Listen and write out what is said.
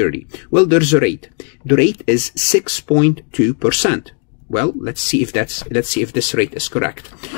Well, there's a rate. The rate is 6.2%. Well, let's see if this rate is correct.